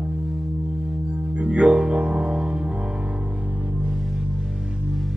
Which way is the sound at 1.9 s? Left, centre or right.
Right.